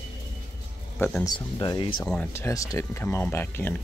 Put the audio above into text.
But then some days I want to test it and come on back in.